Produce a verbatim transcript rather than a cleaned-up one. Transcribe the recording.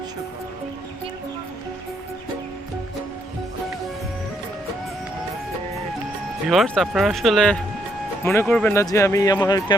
Viewers, আপনারা আসলে মনে করবেন না যে আমি আমার।